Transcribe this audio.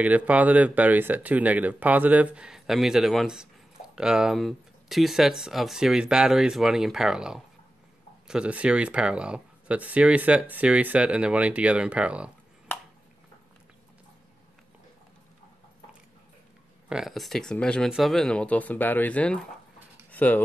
Negative, positive, battery set 2, negative, positive. That means that it runs two sets of series batteries running in parallel. So it's a series parallel. So it's series set, series set, and they're running together in parallel. Alright, let's take some measurements of it and then we'll throw some batteries in. So